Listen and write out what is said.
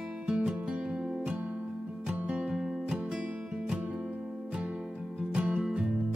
(no speech)